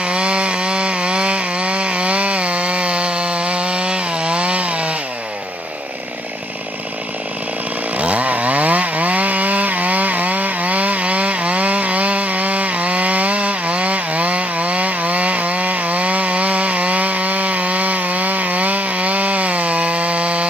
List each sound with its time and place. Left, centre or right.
0.0 s chainsaw: right
8.0 s chainsaw: right